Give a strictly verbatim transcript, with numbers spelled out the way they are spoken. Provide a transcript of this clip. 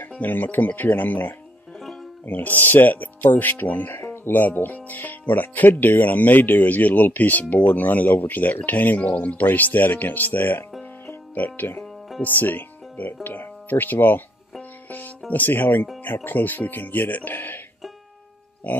Then I'm gonna come up here and I'm gonna I'm gonna set the first one level. What I could do, and I may do, is get a little piece of board and run it over to that retaining wall and brace that against that. But uh, we'll see. But uh, first of all, let's see how we, how close we can get it.